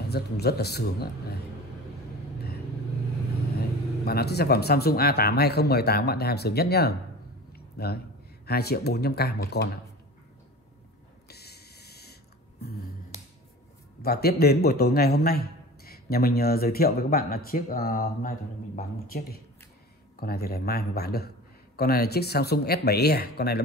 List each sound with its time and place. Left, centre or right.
0.1 s a man's voice: left
4.0 s a man's voice: left
7.5 s a sound: left
8.5 s a man's voice: left
11.2 s snort: left
12.6 s finger snapping: left
14.0 s a man's voice: left